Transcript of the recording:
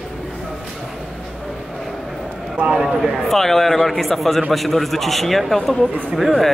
Fala galera, agora quem está fazendo bastidores do Tichinha é o Toboco, viu?